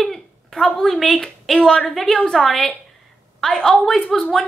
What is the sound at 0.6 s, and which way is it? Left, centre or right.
A woman's voice, centre.